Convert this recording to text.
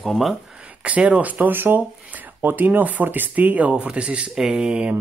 Ακόμα. Ξέρω ωστόσο ότι είναι ο φορτιστής.